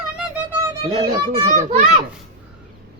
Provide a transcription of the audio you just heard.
લે લે, તું શકે, તું શકે.